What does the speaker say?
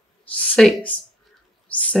6, 7.